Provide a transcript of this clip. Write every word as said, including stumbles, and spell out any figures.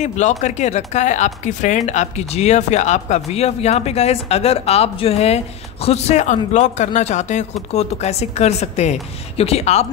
Block करके रखा है आपकी फ्रेंड, आपकी जीएफ या आपका वीएफ। यहाँ पे गाइस अगर आप जो है खुद से अनब्लॉक करना चाहते हैं खुद को तो कैसे कर सकते हैं, क्योंकि आप।